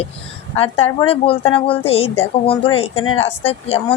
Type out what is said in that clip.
আর তারপরে বলতে না বলতে এই দেখো বন্ধুরা, এখানে রাস্তায় কেমন।